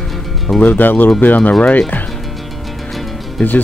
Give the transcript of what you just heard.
That little bit on the right is just